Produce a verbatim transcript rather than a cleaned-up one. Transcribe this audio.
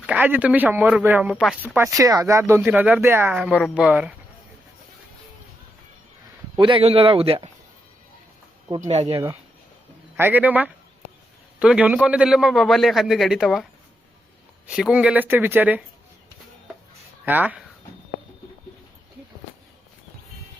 काय जे तुम्ही शंभर रुपये, शंभर, पाचशे पाचशे हजार, दोन तीन हजार द्या बरोबर. उद्या घेऊन जा उद्या. कुठं नाही आजी आता आहे का नाही मा? तुम्ही घेऊन कोणी दिले मग बाबाला एखादी गाडी तवा? शिकून गेलेस ते बिचारे. हा.